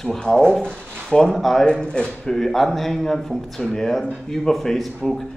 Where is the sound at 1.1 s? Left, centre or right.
Centre.